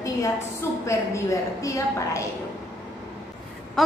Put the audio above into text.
Actividad súper divertida para ellos.